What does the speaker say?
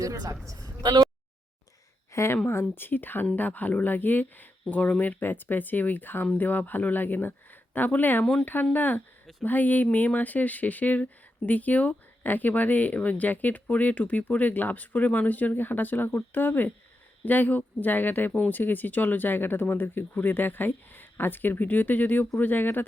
তাহলে। হ্যাঁ, মানছি ঠান্ডা ভালো লাগে, গরমের প্যাচ প্যাচে ওই ঘাম দেওয়া ভালো লাগে না, তা বলে এমন ঠান্ডা ভাই, এই মে মাসের শেষের দিকেও একেবারে জ্যাকেট পরে, টুপি পরে, গ্লাভস পরে মানুষজনকে হাঁটাচলা করতে হবে। যাই হোক, জায়গাটায় পৌঁছে গেছি, চলো জায়গাটা তোমাদেরকে ঘুরে দেখাই। আজকের ভিডিওতে যদিও পুরো জায়গাটা